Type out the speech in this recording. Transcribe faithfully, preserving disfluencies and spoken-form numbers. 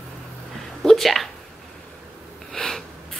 Ooh,